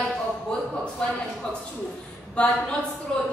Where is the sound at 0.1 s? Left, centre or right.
Centre.